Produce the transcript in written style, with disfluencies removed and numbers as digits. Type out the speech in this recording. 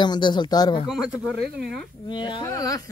De saltar, va. Es como este perrito, mira. Mira.